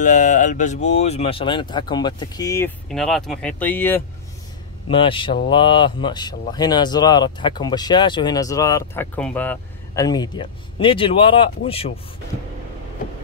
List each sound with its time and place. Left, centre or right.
0.0 s mantra: left
0.9 s speech: left; by 4.0 s centre
4.8 s speech: centre